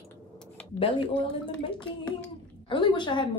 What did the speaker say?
Belly oil in the making. I really wish I had more.